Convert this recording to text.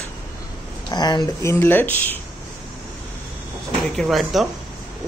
And inlet. So you can write down.